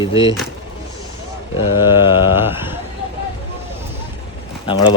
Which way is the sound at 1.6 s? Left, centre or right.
Centre.